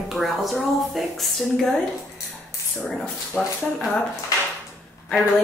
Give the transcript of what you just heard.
Brows are all fixed and good. So we're gonna fluff them up. I really